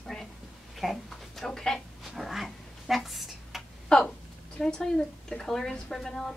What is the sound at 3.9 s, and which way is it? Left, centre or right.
A woman's voice, centre.